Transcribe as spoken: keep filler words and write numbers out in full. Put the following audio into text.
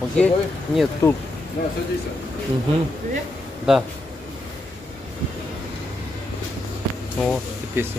Окей? Нет, тут. Да, садись. Угу. Да. О, ты песни.